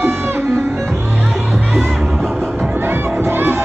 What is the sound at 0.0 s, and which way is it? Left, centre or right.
Music, right.